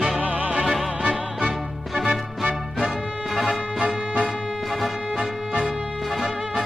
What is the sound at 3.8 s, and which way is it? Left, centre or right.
Music, right.